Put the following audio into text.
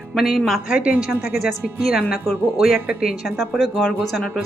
মানে মাথায় টেনশন থাকে যে আজকে কী রান্না করব, ওই একটা টেনশন। তারপরে ঘর গোছানো।